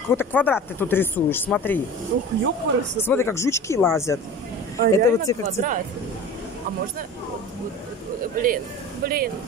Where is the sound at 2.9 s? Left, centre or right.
Centre.